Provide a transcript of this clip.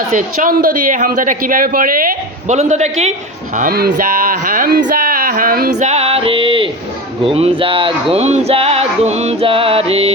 আছে। ছন্দ দিয়ে হামজাটা কিভাবে পড়ে বলুন তো দেখি। হামজা হামজা হামজা রে, গুমজা গুমজা গুমজা রে।